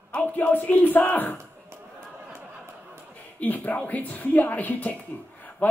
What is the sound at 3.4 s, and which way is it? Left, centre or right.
Speech, left.